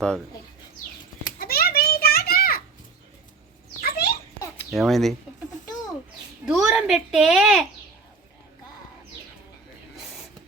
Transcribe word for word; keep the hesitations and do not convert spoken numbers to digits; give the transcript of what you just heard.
ఏమైంది? దూరం పెట్టే.